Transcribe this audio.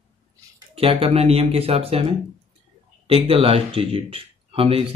क्या करना है नियम के हिसाब से हमें, take the last digit, हमने इसे।